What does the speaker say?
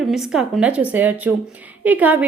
Miss కాకుండా చూసేయచ్చు. ఇక.